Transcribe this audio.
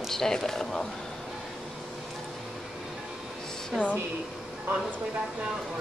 Today, but oh well. So. Is he on his way back now? Or?